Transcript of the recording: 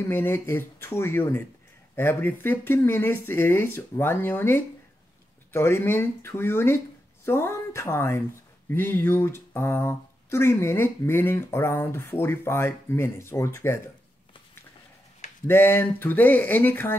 Minute is 2 units. Every 15 minutes is 1 unit, 30 minutes, 2 units. Sometimes we use 3 minutes, meaning around 45 minutes altogether. Then today, any kind